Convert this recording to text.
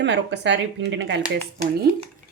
మరొకసారి పిండిని కలిపేసుకొని.